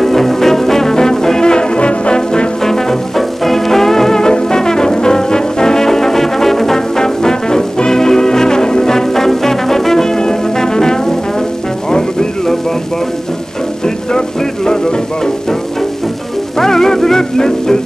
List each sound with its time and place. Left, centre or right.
0.0 s music: centre; by 2.4 s left
2.6 s music: centre
5.9 s brass instrument: centre
11.9 s music: left
16.5 s music: centre